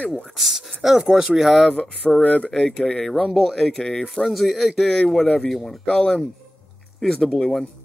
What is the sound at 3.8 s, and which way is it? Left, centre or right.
Speech, left.